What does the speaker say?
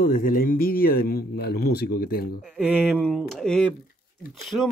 Desde la envidia a los músicos que tengo. Yo